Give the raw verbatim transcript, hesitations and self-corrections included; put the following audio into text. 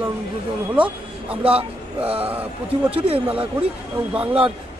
উদ্বোধন হলো। আমরা প্রতি বছরই এই মেলা করি এবং বাংলার।